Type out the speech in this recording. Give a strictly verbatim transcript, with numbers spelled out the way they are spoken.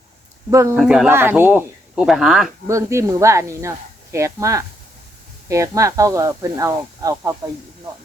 เบิ่ง ทางเทื่อเราก็โทรโทรไปหา เบิ่งที่มือว่านี่เนาะแขกมาแขกมาเขาก็เพิ่นเอาเอาเข้าไปเนาะ